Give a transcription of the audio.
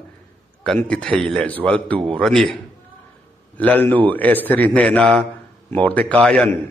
kan ti thei lehzual tur a ni. Lalnu Estheri hnena Mordekaia'n.